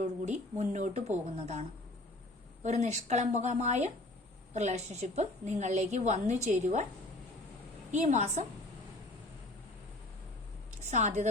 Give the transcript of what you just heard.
കൂടി മുന്നോട്ട് പോകുന്നതാണ്. ഒരു നിഷ്കളങ്കമായ റിലേഷൻഷിപ്പ് നിങ്ങളിലേക്ക് വന്നു ചേരുവാൻ ഈ മാസം സാധ്യത.